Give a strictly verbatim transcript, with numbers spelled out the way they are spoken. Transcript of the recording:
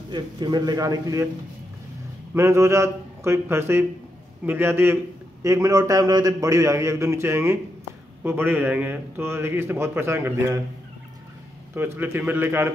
एक फीमेल लेकर आने के लिए। मैंने सोचा कोई घर से ही मिल जाती है, एक मिनट और टाइम लगा तो बड़ी हो जाएगी, एक दो नीचे आएंगी वो बड़ी हो जाएंगे, तो लेकिन इसने बहुत परेशान कर दिया है, तो इसलिए फीमेल लेकर आने।